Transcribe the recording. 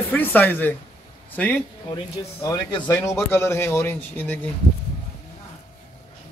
Free size है, सही है। ऑरेंजेस। और एक ये जैनोबा कलर है, ऑरेंज, ये देखिए।